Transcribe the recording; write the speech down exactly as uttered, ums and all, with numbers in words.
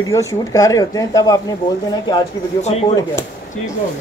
Video shoot कर रहे होते हैं, तब आपने बोल देना कि आज की वीडियो का कोड क्या है। ठीक हो।